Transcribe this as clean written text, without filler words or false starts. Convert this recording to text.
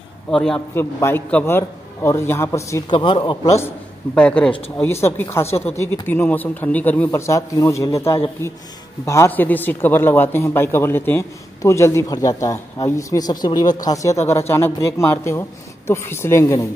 और यहाँ आपके बाइक कवर और यहाँ पर सीट कवर और plus back rest. और ये सब की खासियत होती है कि तीनों मौसम, ठंडी, गर्मी, बरसात, तीनों झेल लेता है। जबकि बाहर से यदि सीट कवर लगवाते हैं, बाइक कवर लेते हैं तो जल्दी फट जाता है। और इसमें सबसे बड़ी बात खासियत, अगर अचानक ब्रेक मारते हो तो फिसलेंगे नहीं।